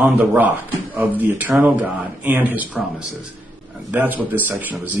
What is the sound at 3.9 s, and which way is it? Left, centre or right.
Speech, right.